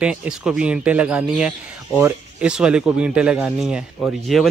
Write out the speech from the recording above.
इसको भी ईंटें लगानी है और इस वाले को भी ईंटें लगानी है और ये वाले।